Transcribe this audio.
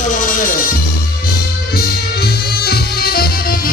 Habanero.